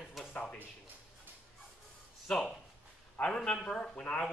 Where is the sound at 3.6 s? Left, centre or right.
Centre.